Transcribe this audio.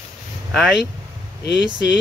I, E, C.